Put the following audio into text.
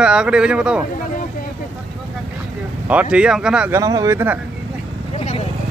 ᱟᱨ ᱠᱟᱹᱴᱤᱡ ᱟᱹᱜᱩ ᱧᱚᱜ ᱛᱟᱵᱚ᱾ ᱦᱚᱸ, ᱴᱷᱤᱠ ᱜᱮᱭᱟ, ᱚᱱᱠᱟ ᱱᱟᱜ ᱜᱟᱱᱚᱜ ᱱᱟᱜ ᱵᱟᱹᱭ ᱛᱮ ᱱᱟᱜ᱾